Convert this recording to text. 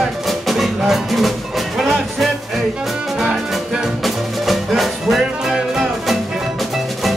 Be like you. When I said 8, 9, and 10, that's where my love began.